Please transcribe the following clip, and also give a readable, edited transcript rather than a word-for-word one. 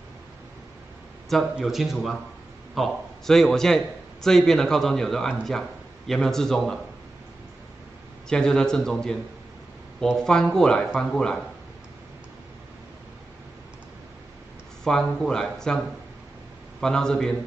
这样有清楚吗？好，所以我现在这一边的靠中间，我就按一下，有没有置中了？现在就在正中间，我翻过来，翻过来，翻过来，这样翻到这边。